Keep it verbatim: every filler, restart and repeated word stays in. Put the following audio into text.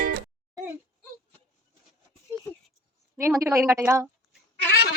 ಏನ್ ಮಂಕಿ ಏನ್ ಆಡ್ತಾ?